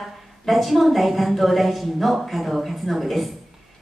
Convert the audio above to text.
拉致問題担当大臣の加藤勝信です。